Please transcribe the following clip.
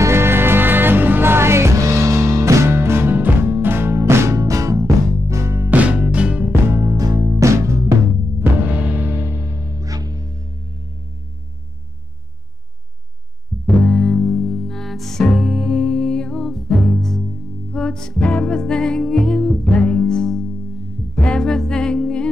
Life. When I see your face, puts everything in place, everything in.